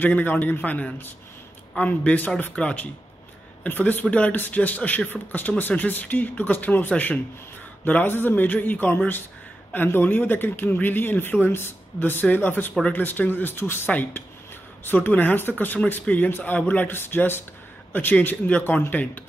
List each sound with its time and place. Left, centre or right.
0.0 s speech: left
3.6 s speech: left